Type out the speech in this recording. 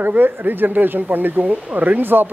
Regeneration பண்ணிக்கும். Rinse.